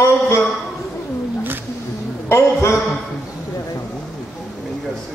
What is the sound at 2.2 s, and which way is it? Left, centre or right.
Speech, left.